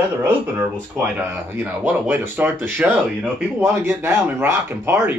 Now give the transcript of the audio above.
Weather opener was quite a, you know, what a way to start the show. You know, people want to get down and rock and party,